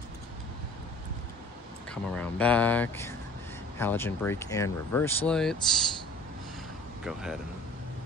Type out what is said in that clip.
Come around back, halogen brake and reverse lights. Go ahead and